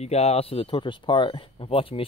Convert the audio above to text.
You guys for the torturous part of watching me.